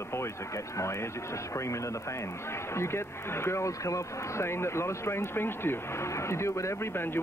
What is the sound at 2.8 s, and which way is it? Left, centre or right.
Speech, left.